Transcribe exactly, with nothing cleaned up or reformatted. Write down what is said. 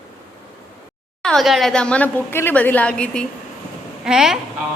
વગાડ્યા હતા. મને ભૂખ કેટલી બધી લાગી હતી, હે?